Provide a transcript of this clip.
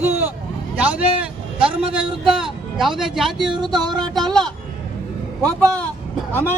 ಇದು ಯಾವುದೇ ಧರ್ಮದ ವಿರುದ್ಧ, ಯಾವುದೇ ಜಾತಿಯ ವಿರುದ್ಧ ಹೋರಾಟ ಅಲ್ಲ. ಒಬ್ಬ ಅಮಾಯಕ.